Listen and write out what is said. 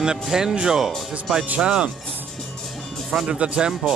In the Penjor, just by chance, in front of the temple.